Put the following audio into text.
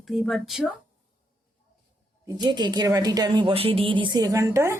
দেখতেই পাচ্ছ, এই যে কেকের বাটিটা আমি বসিয়ে দিয়ে দিছি এখানটায়।